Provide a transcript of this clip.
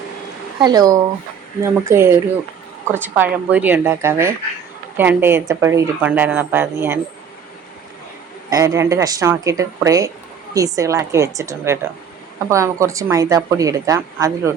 Hello, നമുക്ക് ഒരു കുറച്ച് പഴംപൊരി ഉണ്ടാക്കാവേ. രണ്ട് ഏത്തപ്പഴം ഇരിപ്പുണ്ടായിരുന്നു. അപ്പോൾ അത് ഞാൻ രണ്ട് കഷ്ണമാക്കിയിട്ട് കുറേ പീസുകളാക്കി വെച്ചിട്ടുണ്ട് കേട്ടോ. അപ്പോൾ നമുക്ക് കുറച്ച് മൈദാപ്പൊടി എടുക്കാം. അതിലോട്ട്.